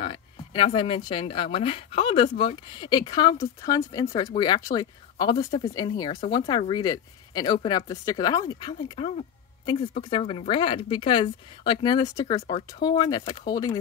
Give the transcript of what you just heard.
And as I mentioned, when I hauled this book, it comes with tons of inserts where actually all the stuff is in here. So once I read it and open up the stickers, I don't think this book has ever been read because like none of the stickers are torn. That's like holding.